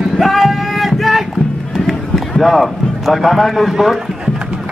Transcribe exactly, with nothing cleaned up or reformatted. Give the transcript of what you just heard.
Yeah, the command is good.